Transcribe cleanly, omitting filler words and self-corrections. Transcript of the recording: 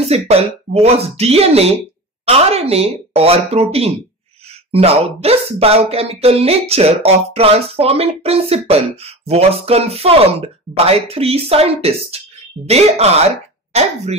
Principle was DNA, RNA or protein. Now, this biochemical nature of transforming principle was confirmed by three scientists. They are Avery,